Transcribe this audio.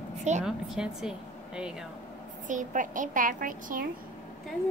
See it? No, I can't see. There you go. See birthday bag right here.